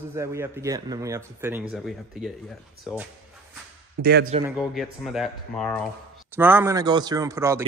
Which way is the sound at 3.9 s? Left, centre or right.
Right.